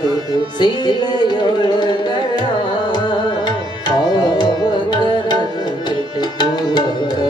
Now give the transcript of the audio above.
ಶಿಲೆಯೊಳಗಳ ಪಾವಕನಂತೆ. ಉದಕ.